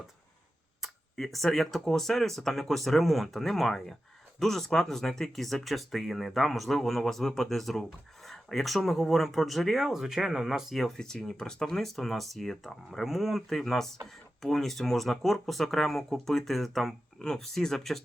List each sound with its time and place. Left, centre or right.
0.8 s speech: centre
10.8 s speech: centre
17.2 s speech: centre